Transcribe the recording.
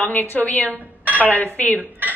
Han hecho bien para decir,